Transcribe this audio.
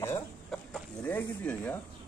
Ya? Nereye gidiyorsun ya?